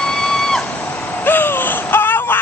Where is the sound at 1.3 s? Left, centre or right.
Left.